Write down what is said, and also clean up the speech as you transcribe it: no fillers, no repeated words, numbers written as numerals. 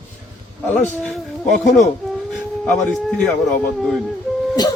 আল্লাহ কখনো আমার স্ত্রী আমার অবাধ্য হয়নি।